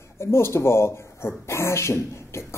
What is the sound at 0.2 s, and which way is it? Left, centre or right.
A man's voice, left.